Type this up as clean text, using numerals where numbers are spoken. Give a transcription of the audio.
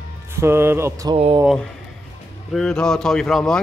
För att ta Röd har tagit fram.